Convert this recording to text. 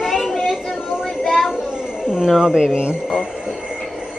It's a really bad one. No, baby.